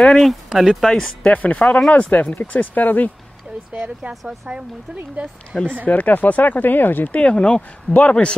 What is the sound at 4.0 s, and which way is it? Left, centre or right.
Speech, centre.